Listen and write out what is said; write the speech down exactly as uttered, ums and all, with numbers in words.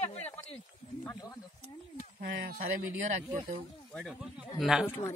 হ্যাঁ, সারে ভিডিও রাখিও তো। না।